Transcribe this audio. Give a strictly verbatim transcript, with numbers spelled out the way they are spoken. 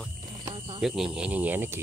Vớt nhẹ nhẹ nhẹ nhẹ nó chịu.